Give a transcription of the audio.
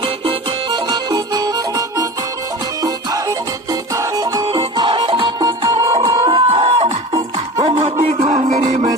ओ मोटी डूंगरी में।